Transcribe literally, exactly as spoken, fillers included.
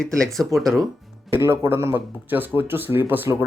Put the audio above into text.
With leg supporter. లో కూడా మాకు బుక్ చేసుకోవచ్చు, స్లీపర్స్లో కూడా.